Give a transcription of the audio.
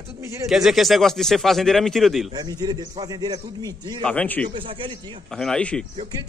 Tudo mentira. Quer dizer que esse negócio de ser fazendeiro é mentira dele? É mentira dele. Fazendeiro é tudo mentira. Tá vendo, Chico? Eu pensava que ele tinha. Tá vendo aí, Chico? Eu queria.